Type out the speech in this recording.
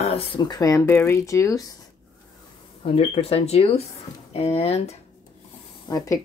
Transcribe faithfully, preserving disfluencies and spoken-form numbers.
Uh, some cranberry juice, one hundred percent juice, and I picked